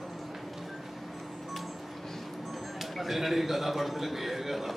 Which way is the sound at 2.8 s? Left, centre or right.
Centre.